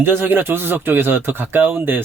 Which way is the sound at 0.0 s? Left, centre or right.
Right.